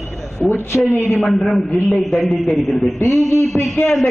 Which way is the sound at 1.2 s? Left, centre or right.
Centre.